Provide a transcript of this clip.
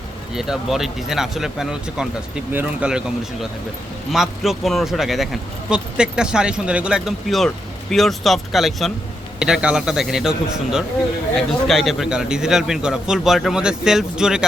যেটা বডির ডিজাইন, আঁচলের প্যানেল হচ্ছে contrast, deep maroon কালারের কম্বিনেশন করা থাকবে মাত্র 1500 টাকায়। দেখেন প্রত্যেকটা শাড়ি সুন্দর, এগুলো একদম pure pure soft collection. এটার কালারটা দেখেন, এটাও খুব সুন্দর, একদম স্কাই টাইপের colour, digital print করা, ফুল বডিটার মধ্যে সেলফ জোরে।